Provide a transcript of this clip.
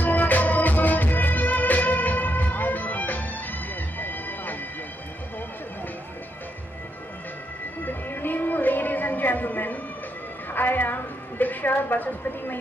Good evening, ladies and gentlemen. I am Diksha Bachaspati.